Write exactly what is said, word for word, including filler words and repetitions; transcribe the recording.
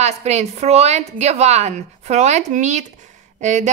Was bringt Freund gewann. Freund mit.